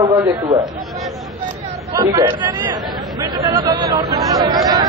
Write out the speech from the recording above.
جیتو ہے۔ ٹھیک ہے۔